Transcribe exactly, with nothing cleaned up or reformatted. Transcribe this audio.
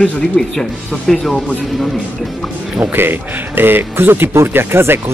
Di questo, cioè sorpreso positivamente. Ecco. Ok, eh, cosa ti porti a casa e cosa